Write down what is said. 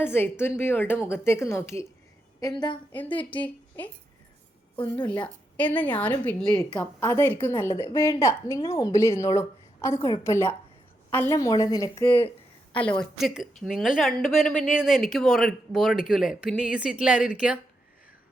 സൈത്തൂൻ ബിയോളുടെ മുഖത്തേക്ക് നോക്കി. എന്താ, എന്തു പറ്റി? ഒന്നുമില്ല. എന്നാൽ ഞാനും പിന്നിലിരിക്കാം, അതായിരിക്കും നല്ലത്. വേണ്ട, നിങ്ങൾ മുമ്പിലിരുന്നോളൂ, അത് കുഴപ്പമില്ല. അല്ല മോളെ, നിനക്ക് അല്ല ഒറ്റക്ക് നിങ്ങൾ രണ്ടുപേരും പിന്നെ ഇരുന്ന് എനിക്ക് ബോറടിക്കൂലേ? പിന്നെ ഈ സീറ്റിൽ ആരിരിക്കുക?